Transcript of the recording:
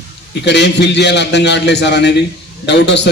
ఇక్కడ ఏం ఫిల్ చేయాలో అర్థం కావట్లేదు సార్ అనేది డౌట్ వస్తుంది.